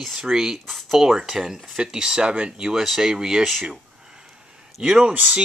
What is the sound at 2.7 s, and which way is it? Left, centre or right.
Speech, centre.